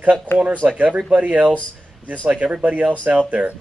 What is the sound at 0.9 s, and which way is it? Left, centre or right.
Speech, right.